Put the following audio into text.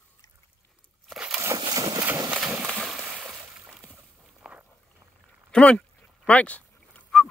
Come on, Max.